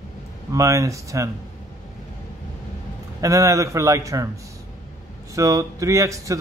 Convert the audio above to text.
minus 10. And then I look for like terms. So 3x to the